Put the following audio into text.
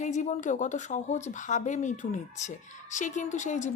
জীবনকেও কত সহজভাবে মিঠু নিচ্ছে। সে কিন্তু সেই জীবন।